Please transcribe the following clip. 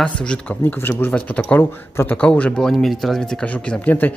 Masy użytkowników, żeby używać protokołu, żeby oni mieli coraz więcej kasiorki zamkniętej.